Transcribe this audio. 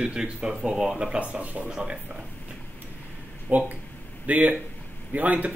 Uttrycks för vad Laplace-transformen av f är. Och vi har inte